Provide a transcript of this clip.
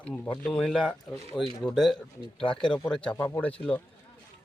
ভদ্রমহিলা ওই রোডে ট্রাকের ওপরে চাপা পড়েছিল।